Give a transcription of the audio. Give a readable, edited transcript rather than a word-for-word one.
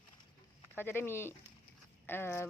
เขาจะได้มี